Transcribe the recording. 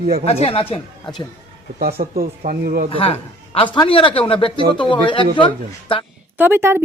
আছেন আছেন আছেন। তো তার সত্ত্বেও স্থানীয়রা হ্যাঁ, আর স্থানীয়রা কেউ না, ব্যক্তিগত একজন। তবে তার।